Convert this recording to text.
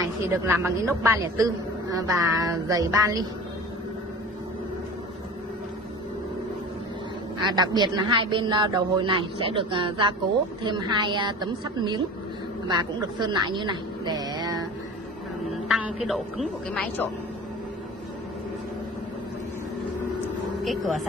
Thì được làm bằng inox 304 và dày 3 ly. Đặc biệt là hai bên đầu hồi này sẽ được gia cố thêm hai tấm sắt miếng và cũng được sơn lại như này để tăng cái độ cứng của cái máy trộn. Cái cửa.